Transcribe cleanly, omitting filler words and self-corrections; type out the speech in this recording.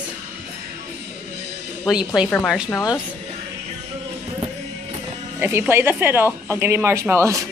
Will you play for marshmallows? If you play the fiddle, I'll give you marshmallows.